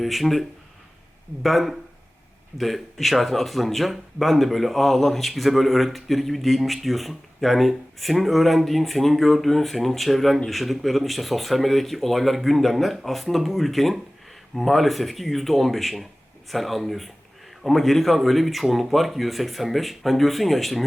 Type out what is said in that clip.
Şimdi ben de iş hayatına atılınca ben de böyle aa lan hiç bize böyle öğrettikleri gibi değilmiş diyorsun. Yani senin öğrendiğin, senin gördüğün, senin çevren, yaşadıkların, işte sosyal medyadaki olaylar, gündemler aslında bu ülkenin maalesef ki %15'ini sen anlıyorsun. Ama geri kalan öyle bir çoğunluk var ki %85. Hani diyorsun ya işte.